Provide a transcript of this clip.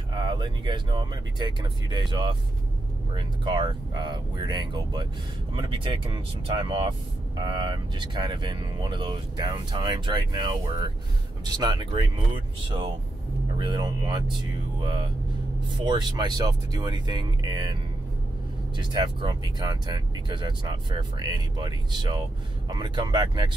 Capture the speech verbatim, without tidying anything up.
Uh, letting you guys know I'm gonna be taking a few days off. We're in the car, uh, weird angle, but I'm gonna be taking some time off. I'm just kind of in one of those down times right now where I'm just not in a great mood, so I really don't want to uh, force myself to do anything and just have grumpy content, because that's not fair for anybody. So I'm gonna come back next